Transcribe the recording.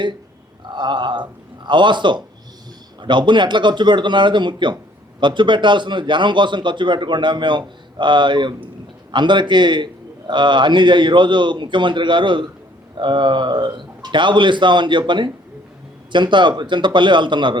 అవాస్తవం. డబ్బుని ఎట్లా ఖర్చు పెడుతున్నారు అనేది ముఖ్యం. ఖర్చు పెట్టాల్సిన జనం కోసం ఖర్చు పెట్టకుండా మేము అందరికీ అన్ని ఈరోజు ముఖ్యమంత్రి గారు ట్యాబులు ఇస్తామని చెప్పని చింతపల్లి వెళ్తున్నారు.